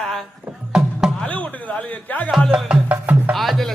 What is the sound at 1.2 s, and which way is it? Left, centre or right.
Speech, left.